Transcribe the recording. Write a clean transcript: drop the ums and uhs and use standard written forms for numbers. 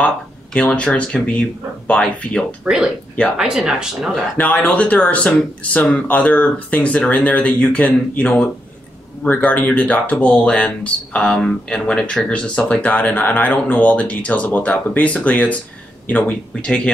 Hail insurance can be by field. Really? Yeah. I didn't actually know that. Now, I know that there are some other things that are in there that you can, you know, regarding your deductible and when it triggers and stuff like that. And I don't know all the details about that, but basically it's, you know, we take hail.